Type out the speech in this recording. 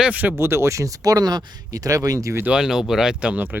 Дешевше буде очень спорно, і треба індивідуально обирати там, наприклад.